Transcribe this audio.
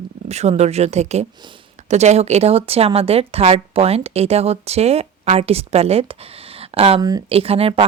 সৌন্দর্য থেকে। তো যাই হোক, এটা হচ্ছে আমাদের থার্ড পয়েন্ট। এটা হচ্ছে আর্টিস্ট প্যালেট। এখানের।